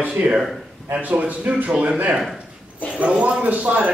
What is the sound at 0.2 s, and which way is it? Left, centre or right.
Speech, right.